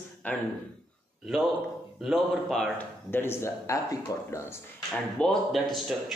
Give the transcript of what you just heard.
and lower part, that is the epicotyledons, and both that structure.